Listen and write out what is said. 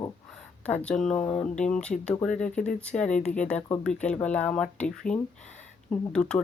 তার জন্য ডিম সিদ্ধ করে রেখে দিচ্ছি। আর এদিকে দেখো বিকেলবেলা আমার টিফিন দুটো।